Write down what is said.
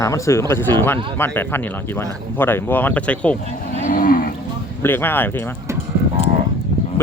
มันซื้อมันก็สิซื้อมัน8,000นี่ล่ะคิดว่านะพอได้เพราะว่ามันไปใช้โค้ง เบรกมาอ้ายที่มา